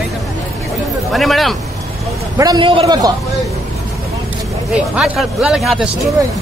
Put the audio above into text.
ಬನ್ನಿ madam, madam ನೀವು ಬರಬೇಕು.